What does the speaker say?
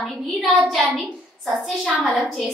నీ రాజ్యాన్ని సస్యశ్యామలం.